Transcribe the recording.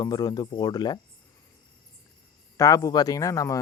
Bumper வந்து போடல. Top பார்த்திங்கன்னா நம்ம.